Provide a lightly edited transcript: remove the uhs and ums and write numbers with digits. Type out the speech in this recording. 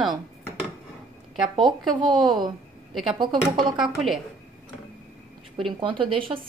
Não. Daqui a pouco eu vou colocar a colher. Mas por enquanto eu deixo assim.